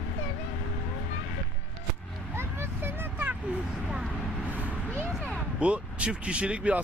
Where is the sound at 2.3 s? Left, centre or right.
Right.